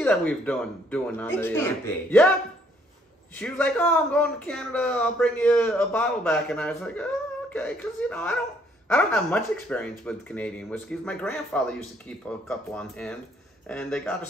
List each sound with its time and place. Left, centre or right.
0.0 s a man's voice: centre
3.3 s a man's voice: centre